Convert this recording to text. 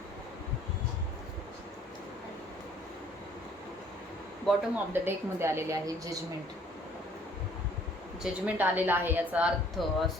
Bottom of the डेकमध्ये आलेले आहे जजमेंट. जजमेंट आलेला आहे, याचा अर्थ.